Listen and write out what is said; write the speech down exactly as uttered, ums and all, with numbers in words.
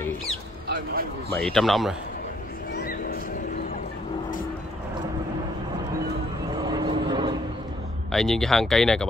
Mấy trăm năm rồi. Đây, nhìn cái hàng cây này các